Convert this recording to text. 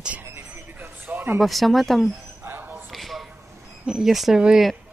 Обо всем этом, если вы